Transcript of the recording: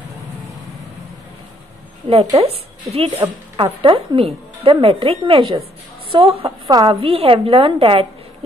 Let us read after me the metric measures. So far we have learned that.